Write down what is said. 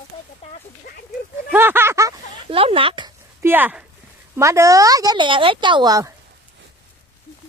แล้วหนัก เพีย มาเด้อยายแหล่เอ้ยเจ้าอ่ะ